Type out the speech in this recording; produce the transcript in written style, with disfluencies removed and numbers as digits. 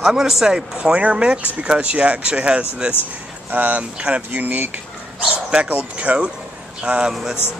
I'm going to say pointer mix because she actually has this kind of unique speckled coat. That's